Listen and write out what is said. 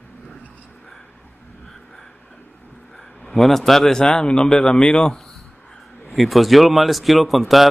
Buenas tardes, mi nombre es Ramiro. Y pues yo lo más les quiero contar.